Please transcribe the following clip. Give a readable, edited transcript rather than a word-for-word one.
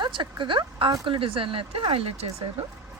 చక్కగా ఆకుల డిజైన్ అయితే హైలైట్ చేశారు.